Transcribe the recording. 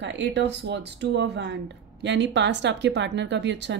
Eight of Swords, Two of Wand, यानी past आपके partner का भी अच्छा।